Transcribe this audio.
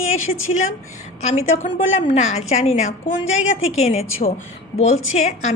এসেছিলাম? আমি তখন বললাম, না জানি না, কোন জায়গা থেকে এনেছো? বলছে, আমি।